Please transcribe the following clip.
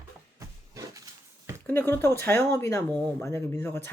근데 그렇다고 자영업이나 뭐 만약에 민서가